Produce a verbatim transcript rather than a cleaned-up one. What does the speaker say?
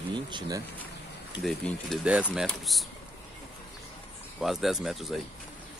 vinte, né? De vinte, de dez metros. Quase dez metros aí.